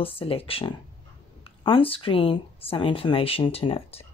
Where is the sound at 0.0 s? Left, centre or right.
Left.